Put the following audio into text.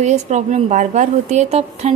ये प्रॉब्लम बार बार होती है तो आप ठंड।